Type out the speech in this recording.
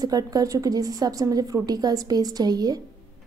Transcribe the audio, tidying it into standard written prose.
Cut कर चुकी जिस हिसाब से मुझे फ्रूटी का स्पेस चाहिए।